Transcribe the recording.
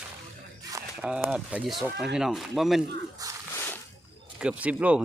ปลายี่สกนะพี่น้อง บ่แม่นเกือบ 10 โล